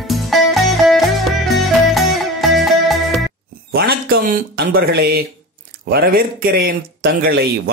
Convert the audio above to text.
வணக்கம் அன்பர்களே, வரவேற்கிறேன் தங்களை.